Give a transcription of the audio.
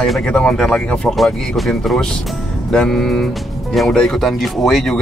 Akhirnya kita konten lagi, ngevlog lagi, ikutin terus. Dan yang udah ikutan giveaway juga.